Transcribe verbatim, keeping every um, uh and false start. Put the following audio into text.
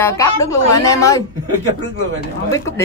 Cáp đứt luôn rồi anh em ơi. Cáp đứt luôn rồi. Không biết cúp điện.